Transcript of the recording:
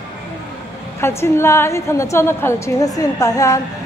Khalh chhin la i thana chuan a khalh thin asin tah hian.